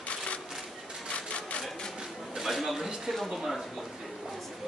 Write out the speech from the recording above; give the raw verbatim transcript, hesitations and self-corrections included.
네, 마지막으로 해시태그 한 번만 하시고.